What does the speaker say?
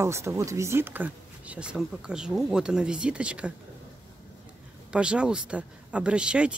Пожалуйста, вот визитка. Сейчас вам покажу. Вот она, визиточка. Пожалуйста, обращайтесь.